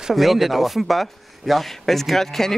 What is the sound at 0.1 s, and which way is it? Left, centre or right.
Speech, centre.